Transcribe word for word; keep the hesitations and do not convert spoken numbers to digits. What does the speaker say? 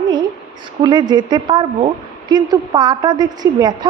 স্কুলে যেতে পারবো, কিন্তু পাটা দেখছি ব্যথা।